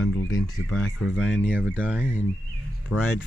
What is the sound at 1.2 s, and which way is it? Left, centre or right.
Speech, centre.